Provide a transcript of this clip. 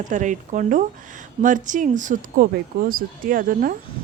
ಥರ ಇಟ್ಕೊಂಡು ಮರ್ಚಿ ಹಿಂಗೆ ಸುತ್ಕೋಬೇಕು. ಸುತ್ತಿ ಅದನ್ನು.